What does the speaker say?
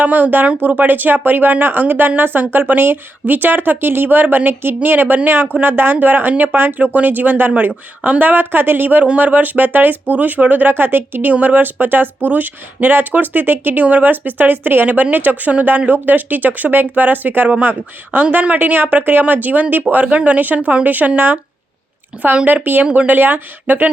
ઉદાહરણ પૂરું પાડે છે. આ પરિવારના અંગદાનના સંકલ્પ અને વિચાર થકી લીવર, બંને કિડની અને બંને આંખોના દાન દ્વારા અન્ય પાંચ લોકોને જીવનદાન મળ્યું. અમદાવાદ ખાતે લીવર, ઉંમર વર્ષ 42, પુરુષ, વડોદરા ખાતે એક કિડની, ઉંમર વર્ષ 50, પુરુષ અને રાજકોટ સ્થિત એક કિડની, ઉંમર વર્ષ 45, સ્ત્રી અને બંને ચક્ષુનું દાન લોકદ્રષ્ટિ ચક્ષુ બેંક દ્વારા સ્વીકારવામાં આવ્યું. અંગદાન માટેની આ પ્રક્રિયામાં જીવનદીપ ઓર્ગન ડોનેશન ફાઉન્ડેશનના founder PM Gondaliya, doctor.